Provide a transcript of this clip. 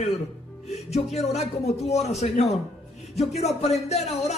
Pedro. Yo quiero orar como tú oras, Señor. Yo quiero aprender a orar.